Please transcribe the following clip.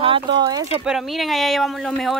Todo eso, pero miren, allá llevamos lo mejor.